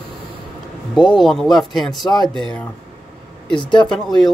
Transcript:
Bowl on the left-hand side there is definitely a